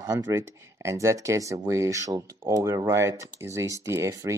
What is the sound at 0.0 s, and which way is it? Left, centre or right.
Speech, right.